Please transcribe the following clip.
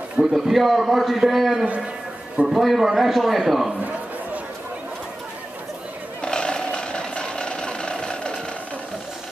With the PR Marching Band for playing of our national anthem.